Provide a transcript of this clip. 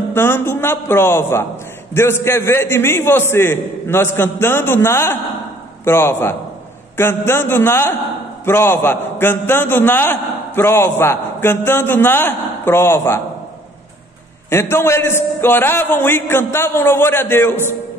Cantando na prova. Deus quer ver de mim e você, nós cantando na prova, cantando na prova, cantando na prova, cantando na prova. Então eles oravam e cantavam louvor a Deus.